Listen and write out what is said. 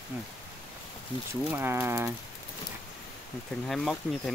Ừ. Chú mà thường hay móc như thế.